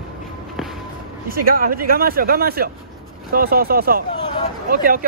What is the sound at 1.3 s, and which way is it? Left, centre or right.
Speech, right.